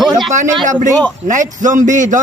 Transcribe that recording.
The Funny Lovely Night Zombie.